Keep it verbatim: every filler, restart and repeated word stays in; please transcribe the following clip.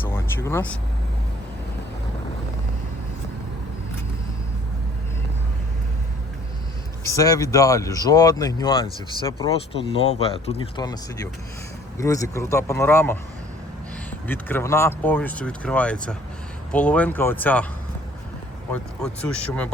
Салончик у нас. Все в ідеалі, жодних нюансів, все просто нове. Тут ніхто не сидів. Друзі, крута панорама. Відкривна, повністю відкривається. Половинка оця, от, оцю, що ми